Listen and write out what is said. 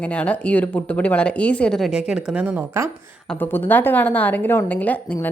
എങ്ങനെയാണ് ഈ ഒരു പുട്ടുപൊടി വളരെ ഈസി ആയിട്ട് റെഡിയാക്കി എടുക്കുന്നതെന്ന് നോക്കാം. അപ്പോൾ പുതുതായിട്ട് കാണുന്ന ആരെങ്കിലും ഉണ്ടെങ്കിൽ നിങ്ങൾ